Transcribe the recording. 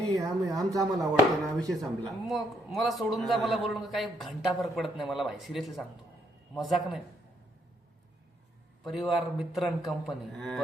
नाही, आमचा आम्हाला आवडतो ना, विषय संपला. मग मला सोडून जा, मला बोलून काही घंटा फरक पडत नाही मला भाई, सिरियसली सांगतो, मजाक नाही. परिवार, मित्र, कंपनी.